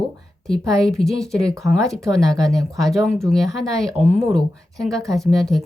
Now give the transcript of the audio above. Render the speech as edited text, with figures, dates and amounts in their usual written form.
DeFi 비즈니스를 강화시켜 나가는 과정 중에 하나의 업무로 생각하시면 될.